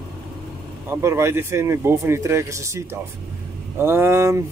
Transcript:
Amper wy die fan met bo van die trekker se seat af.